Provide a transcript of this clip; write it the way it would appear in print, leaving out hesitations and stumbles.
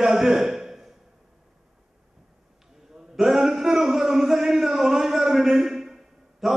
Geldi. Dayanıklı ruhlarımıza yeniden onay vermenin,